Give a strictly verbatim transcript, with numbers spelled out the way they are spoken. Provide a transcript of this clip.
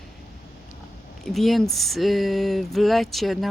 Więc w lecie na